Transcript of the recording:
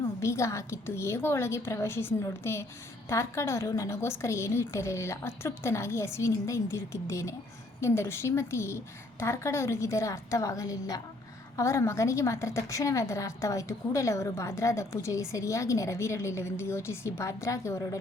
ಬೀಗ ಹಾಕಿತ್ತು. ಹೇಗೋ ಒಳಗೆ ಪ್ರವೇಶಿಸಿ ನೋಡಿದೆ. ತಾರ್ಖಡರು ನನಗೋಸ್ಕರ ಏನೂ ಇಟ್ಟಿರಲಿಲ್ಲ. ಅತೃಪ್ತನಾಗಿ ಹಸಿವಿನಿಂದ ಹಿಂದಿರುಗಿದ್ದೇನೆ ಎಂದರು. ಶ್ರೀಮತಿ ತಾರ್ಖಡರಿಗಿದರ ಅರ್ಥವಾಗಲಿಲ್ಲ. ಅವರ ಮಗನಿಗೆ ಮಾತ್ರ ತಕ್ಷಣವೇ ಅದರ ಅರ್ಥವಾಯಿತು. ಕೂಡಲೇ ಅವರು ಬಾದ್ರಾದ ಪೂಜೆಯು ಸರಿಯಾಗಿ ನೆರವೇರಲಿಲ್ಲವೆಂದು ಯೋಚಿಸಿ ಬಾದ್ರಾಗೆ ಹೊರಡಲು.